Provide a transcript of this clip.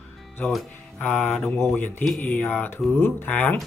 Rồi, đồng hồ hiển thị thứ tháng.